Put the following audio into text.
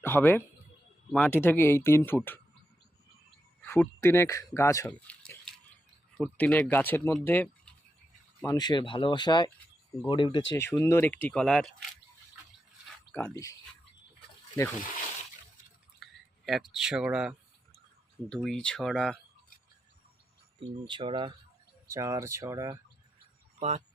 হবে মাটি থেকে এই 3 ফুট, ফুট তিনেক গাছ হবে। ফুট তিনেক গাছের মধ্যে মানুষের ভালোবাসায় গড়ে উঠেছে সুন্দর একটি কলার কাঁদি। দেখুন, এক ছড়া, দুই ছড়া, তিন ছড়া, চার ছড়া, পাঁচ।